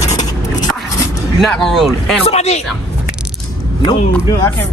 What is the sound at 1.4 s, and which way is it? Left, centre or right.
Speech, centre.